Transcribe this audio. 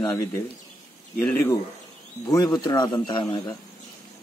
ನಾವಿದ್ದೇವೆ. ಎಲ್ರಿಗೂ ಭೂಮಿಪುತ್ರನಾದಂತಹ ನಾಗ.